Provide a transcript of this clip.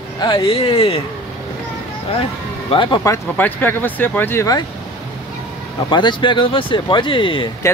Aí. Vai, vai, papai te pega você, pode ir, vai. Papai tá te pegando você, pode ir. Quer